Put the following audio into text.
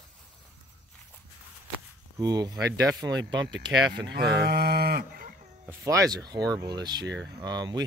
Ooh, I definitely bumped a calf in her. The flies are horrible this year. We